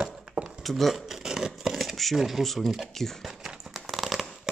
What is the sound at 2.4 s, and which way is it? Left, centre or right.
Speech, centre.